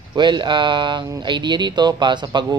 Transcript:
Well, ang idea dito para sa pag